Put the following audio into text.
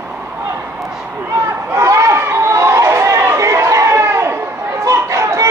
Fucking.